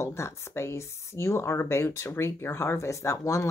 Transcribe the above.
That space. You are about to reap your harvest. That one